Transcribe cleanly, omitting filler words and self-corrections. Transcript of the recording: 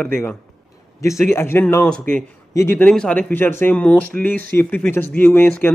कर देगा, जिससे कि एक्सीडेंट ना हो सके। ये जितने भी सारे फीचर्स हैं mostly safety features दिए हुए हैं इसके।